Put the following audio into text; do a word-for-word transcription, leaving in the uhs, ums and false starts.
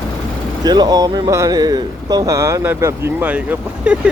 เจ๊ละออไม่มาเนี่ยต้องหานายแบบหญิงใหม่ครับ